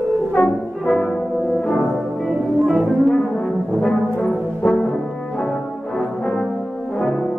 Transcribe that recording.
(no speech)